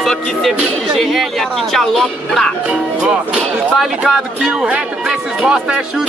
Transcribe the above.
Só que cê viu que o GL aqui te alopra. Ó, e tá ligado que o rap pra esses bosta é churipá.